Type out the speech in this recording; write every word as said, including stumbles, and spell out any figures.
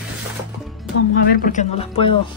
Vamos a ver porque no las puedo.